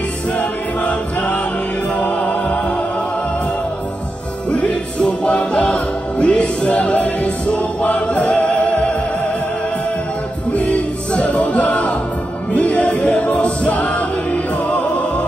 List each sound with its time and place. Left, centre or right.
0.4 s choir: left
2.0 s music: left
4.5 s music: left
10.5 s music: left